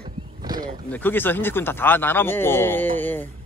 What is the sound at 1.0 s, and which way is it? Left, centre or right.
Speech, centre.